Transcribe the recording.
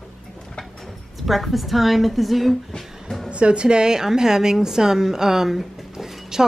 It's breakfast time at the zoo. So today I'm having some chocolate.